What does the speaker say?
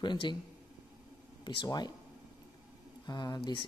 Printing. Please wait. This